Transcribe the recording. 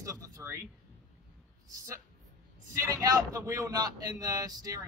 Of the three, setting out the wheel nut in the steering.